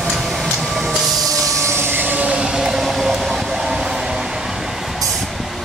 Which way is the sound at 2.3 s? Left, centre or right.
Centre.